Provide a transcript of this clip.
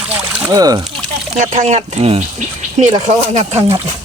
เออ งัดทางงัด อืม นี่แหละเขาว่างัดทางงัด